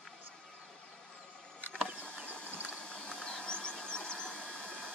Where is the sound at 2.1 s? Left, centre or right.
Right.